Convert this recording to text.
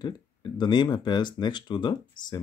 The name appears next to the symbol.